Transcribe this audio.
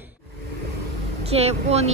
Qué bonito.